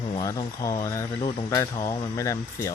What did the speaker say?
หัวตรงคอนะไปลูบตรงใต้ท้องมันไม่ได้มันเสียว